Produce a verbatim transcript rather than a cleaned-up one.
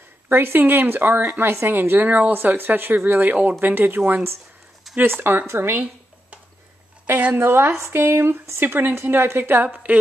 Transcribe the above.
Racing games aren't my thing in general, so especially really old vintage ones just aren't for me. And the last game, Super Nintendo, I picked up